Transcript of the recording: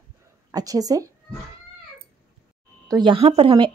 अच्छे से। तो यहाँ पर हमें